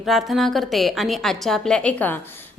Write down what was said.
प्रार्थना करते आणि आजच्या आपल्या एका.